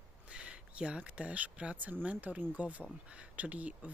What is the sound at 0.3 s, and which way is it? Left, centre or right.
Speech, centre.